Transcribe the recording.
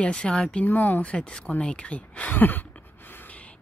Assez rapidement, en fait, ce qu'on a écrit.